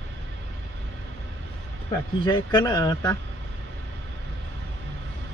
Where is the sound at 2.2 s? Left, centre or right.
Centre.